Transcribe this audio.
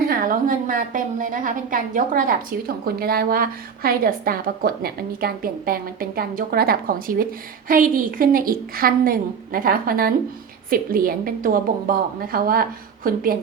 หาแล้วเงินมาเต็มเลยนะคะ เป็นการยกระดับชีวิตของคุณก็ได้ว่าไพ่ The Star ปรากฏเนี่ยมันมีการเปลี่ยนแปลงมันเป็นการยกระดับของชีวิตให้ดีขึ้นในอีกขั้นหนึ่งนะคะ เพราะนั้น 10 เหรียญเป็นตัวบ่งบอกนะคะว่าคุณเปลี่ยน